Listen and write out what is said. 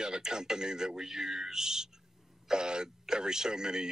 Have a company that we use every so many